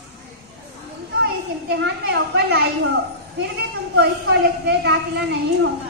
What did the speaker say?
तुम तो इस इम्तिहान में अव्वल आई हो, फिर भी तुमको इस कॉलेज में दाखिला नहीं होगा।